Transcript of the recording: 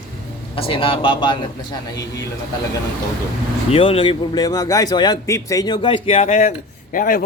Kasi nababanat na siya, nahihila na talaga ng todo. Yun, naging problema, guys. So ayan, tip sa inyo, guys. Kaya kayo.